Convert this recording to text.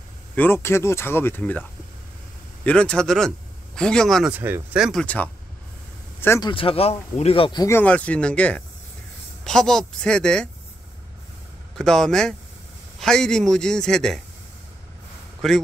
요렇게도 작업이 됩니다. 이런 차들은 구경하는 차예요. 샘플차. 샘플차가 우리가 구경할 수 있는 게 팝업 세대, 그 다음에 하이리무진 세대, 그리고.